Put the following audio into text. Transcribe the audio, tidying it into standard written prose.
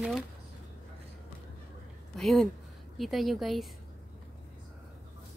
Nyo? Ayun. Kita nyo guys.